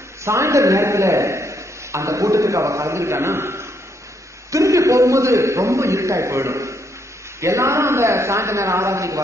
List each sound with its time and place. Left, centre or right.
0.2 s a man's voice: right